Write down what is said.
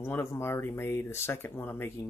One of them I already made. The second one I'm making.